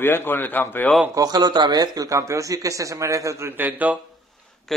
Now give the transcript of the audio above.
Bien con el campeón. Cógelo otra vez, que el campeón sí que se merece otro intento. Que